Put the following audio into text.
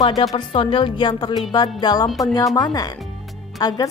Pada personil yang terlibat dalam pengamanan agar